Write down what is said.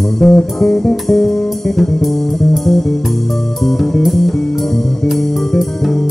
(no speech)